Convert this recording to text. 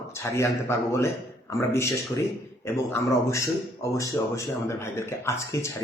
ছাড়িয়ে আনতে পারবো বলে আমরা বিশ্বাস করি এবং আমরা অবশ্যই অবশ্যই অবশ্যই আমাদের ভাইদেরকে আজকেই ছাড়িয়ে।